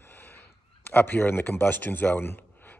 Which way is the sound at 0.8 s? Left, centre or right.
Left.